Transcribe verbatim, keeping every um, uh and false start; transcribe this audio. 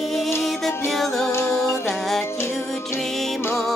Be the pillow that you dream on.